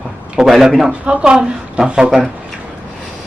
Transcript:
พอไหวแล้วพี่น้อง พอก่อน เนาะพอกัน